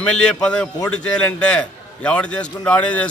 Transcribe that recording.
MLA పదవి పోటీ చేయాలంటే ఎవడు చేసుకుంటే ఆడే.